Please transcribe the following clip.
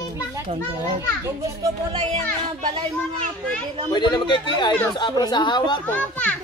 Kung gusto ko lang yung balay mo nga, pwede lang. Pwede na makiki ay daw sa apro sa hawa ko.